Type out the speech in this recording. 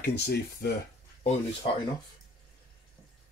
I can see if the oil is hot enough.